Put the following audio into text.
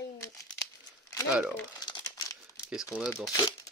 Alors, qu'est-ce qu'on a dans ce